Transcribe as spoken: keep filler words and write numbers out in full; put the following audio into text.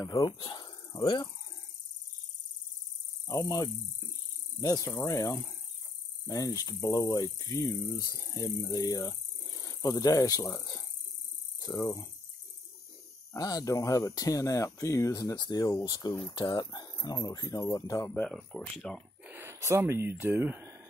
Folks, well, all my messing around managed to blow a fuse in the uh, for the dash lights. So I don't have a ten amp fuse, and it's the old school type. I don't know if you know what I'm talking about. Of course you don't. Some of you do.